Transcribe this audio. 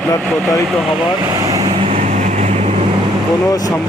আপনার প্রতারিত হওয়ার কোনো সম্ভাবনা।